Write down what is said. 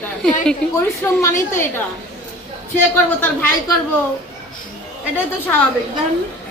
পরিশ্রম মানেই তো এটা, সে করবো তার ভাই করবো, এটাই তো স্বাভাবিক। দেখেন।